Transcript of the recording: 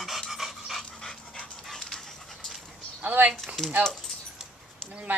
All the way. Oh. Never mind.